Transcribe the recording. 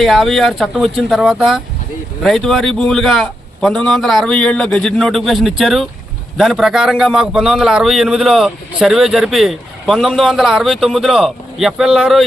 56 చట్టం వచ్చిన తర్వాత రైతువారీ భూములుగా 1967లో గెజిట్ నోటిఫికేషన్ ఇచ్చారు. దాని ప్రకారంగా మాకు 1968లో సర్వే జరిపి 1969లో FLR,